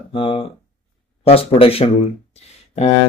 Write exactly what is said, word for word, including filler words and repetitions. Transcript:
uh, first protection rule. And